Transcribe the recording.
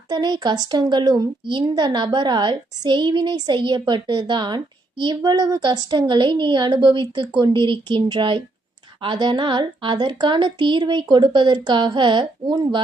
அத்தனை கஷ்டங்களும் இந்த நபரால் செய்வினை செய்யப்பட்டு தான் இவ்வளவு கஷ்டங்களை நீ அனுபவித்துக் கொண்டிருக்கின்றாய். அதனால் அதற்கான தீர்வை கொடுப்பதற்காக உன்